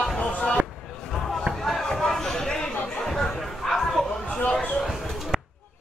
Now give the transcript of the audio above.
Body shots.